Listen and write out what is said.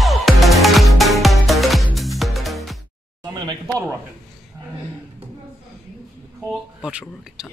I'm going to make a bottle rocket. The cork. Bottle rocket time.